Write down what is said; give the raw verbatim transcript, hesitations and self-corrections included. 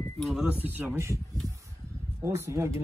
Buralara sıçramış. Olsun ya yine.